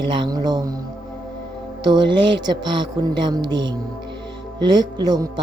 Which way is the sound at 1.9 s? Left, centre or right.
Centre.